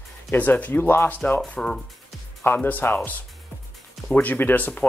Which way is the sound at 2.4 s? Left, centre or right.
Left.